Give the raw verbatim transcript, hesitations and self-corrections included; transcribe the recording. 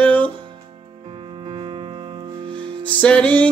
Setting.